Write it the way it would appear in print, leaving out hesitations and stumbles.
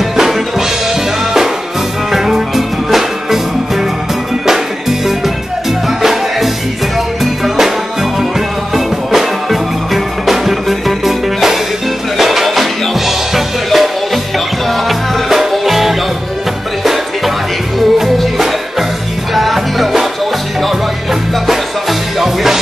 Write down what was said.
She's so divine.